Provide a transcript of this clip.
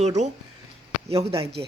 여기다 이제.